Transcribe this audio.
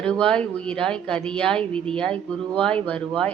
கருவாய் உயிராய் கதியாய் விதியாய் குருவாய் வருவாய்.